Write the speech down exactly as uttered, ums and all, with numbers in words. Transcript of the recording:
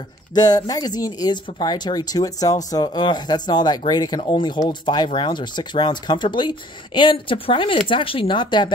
The magazine is proprietary to itself, so ugh, that's not all that great. It can only hold five rounds or six rounds comfortably. And to prime it, it's actually not that bad.